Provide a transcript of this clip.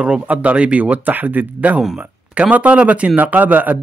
الضريبي والتحريض ضدهم. كما طالبت النقابة.